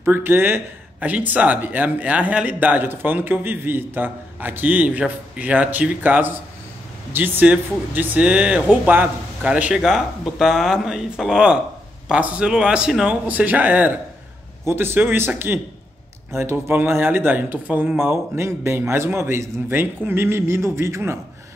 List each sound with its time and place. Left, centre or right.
0.0 s speech: right
1.0 s a man's voice: right
9.8 s speech: centre
13.3 s a man's voice: right
14.6 s speech: right
17.9 s a man's voice: right